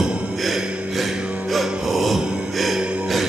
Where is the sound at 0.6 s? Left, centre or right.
Right.